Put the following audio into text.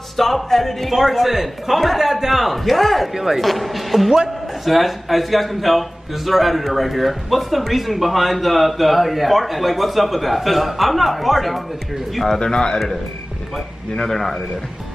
Stop editing farts in. Comment that down. Yeah. I feel like what? So as you guys can tell, this is our editor right here. What's the reason behind the fart edit? Like, what's up with that? Because I'm not farting. Tell the truth. They're not edited. What? You know they're not edited.